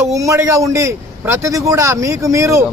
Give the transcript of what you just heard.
ఉమ్మడిగా ఉండి ప్రతిదీ కూడా మీకు మీరు.